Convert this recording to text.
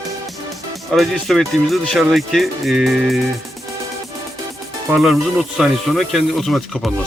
Aracı istop ettiğimizde dışarıdaki farlarımızın 30 saniye sonra kendi otomatik kapanması.